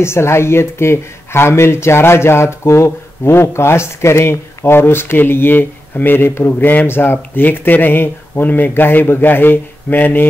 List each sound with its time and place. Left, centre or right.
0.0 s speech: left